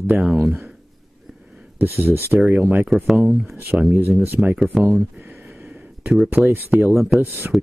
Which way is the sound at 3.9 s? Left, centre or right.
Right.